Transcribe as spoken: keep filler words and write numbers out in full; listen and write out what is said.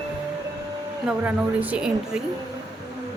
नवरा नवरीची एंट्री.